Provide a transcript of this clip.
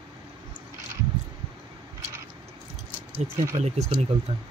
देखते हैं पहले किसका निकलता है।